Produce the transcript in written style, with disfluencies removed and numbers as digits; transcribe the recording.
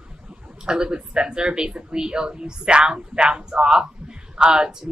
A liquid dispenser. Basically, it'll use sound to bounce off to